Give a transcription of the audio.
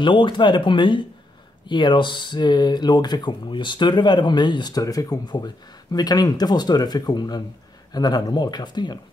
Lågt värde på my ger oss låg friktion. Och ju större värde på my, ju större friktion får vi. Men vi kan inte få större friktion än den här normalkraften igen.